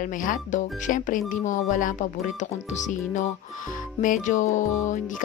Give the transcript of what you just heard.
May hotdog, syempre hindi mawawala ang paborito kong tocino. Medyo hindi